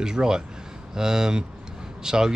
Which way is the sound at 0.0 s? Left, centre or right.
Centre.